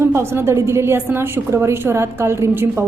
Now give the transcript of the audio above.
पावसानं दडी दिलेली असताना शुक्रवारी शहरात काल रिमझिम पाऊस.